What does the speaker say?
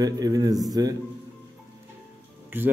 Ve evinizde güzel.